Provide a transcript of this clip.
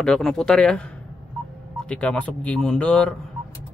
Udah kena putar ya. Ketika masuk gigi mundur.